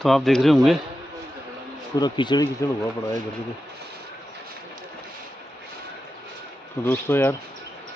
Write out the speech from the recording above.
तो आप देख रहे होंगे पूरा कीचड़ ही कीचड़ हुआ पड़ा है इधर को। तो दोस्तों यार।